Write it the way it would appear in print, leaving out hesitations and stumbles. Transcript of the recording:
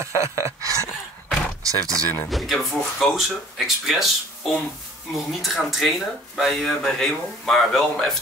Ze heeft er zin in. Ik heb ervoor gekozen, expres, om nog niet te gaan trainen bij Raymond. Maar wel om even